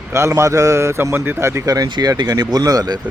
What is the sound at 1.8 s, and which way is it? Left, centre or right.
Speech, right.